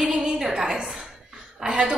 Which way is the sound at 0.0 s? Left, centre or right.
Centre.